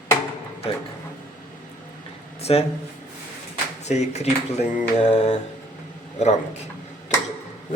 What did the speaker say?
Так. Це є кріплення рамки. Тоже.